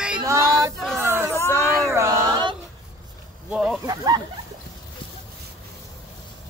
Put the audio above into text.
Not the syrup. Whoa.